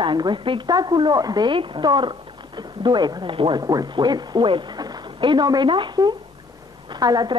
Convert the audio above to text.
Tango, espectáculo de Héctor Duet. Web, en homenaje a la